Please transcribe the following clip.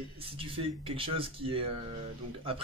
Si tu fais quelque chose qui est donc après.